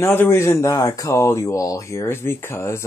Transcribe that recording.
Now the reason that I called you all here is because